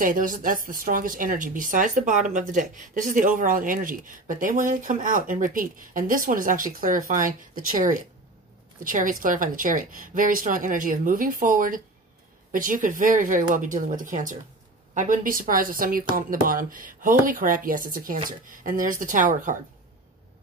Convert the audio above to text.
That's the strongest energy besides the bottom of the deck. This is the overall energy, but they want to come out and repeat. And this one is actually clarifying the Chariot. The Chariot's clarifying the Chariot. Very strong energy of moving forward, but you could very, very well be dealing with a Cancer. I wouldn't be surprised if some of you comment in the bottom, holy crap, yes, it's a Cancer. And there's the Tower card.